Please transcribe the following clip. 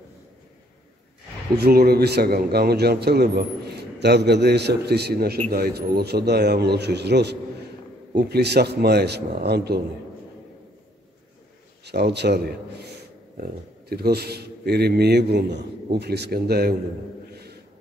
უძლურებისაგან გამოჯანმრთელება, დადგა და ესე ღვთის წინაშე დაიწყო ლოცვა და აი ამ ლოცვის დროს უფლისა ხმა ესმა, ანტონი. საოცარია. თითქოს პირი მიებრუნა უფლისკენ და ეუბნება.